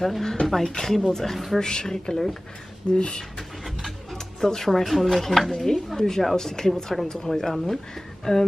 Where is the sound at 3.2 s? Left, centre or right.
Centre.